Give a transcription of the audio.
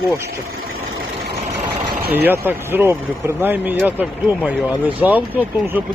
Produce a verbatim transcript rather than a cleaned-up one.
Площах. І я так зроблю, принаймні я так думаю, але завтра то вже буде.